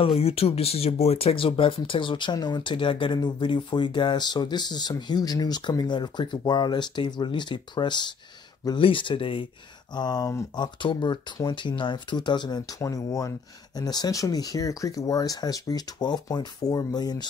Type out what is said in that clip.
Hello YouTube, this is your boy Techzo back from Techzo Channel, and today I got a new video for you guys. So this is some huge news coming out of Cricket Wireless. They've released a press release today, October 29th, 2021, and essentially here Cricket Wireless has reached 12.4 million